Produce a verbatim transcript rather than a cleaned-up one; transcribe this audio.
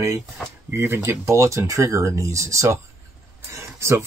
You even get bullets and trigger in these. So, so.